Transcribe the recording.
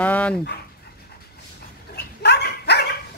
Yan.